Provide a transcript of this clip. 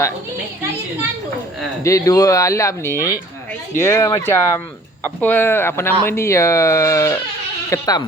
Dia dua alam ni dia macam apa nama ni, ketam.